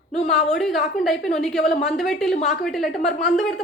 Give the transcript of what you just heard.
నువ్వు మా ఓడివి కాకుండా అయిపోయినావు. నీకు ఎవరో మందు పెట్టిల్లు మాకు పెట్టిల్లు అంటే మరి మందు పెడితే.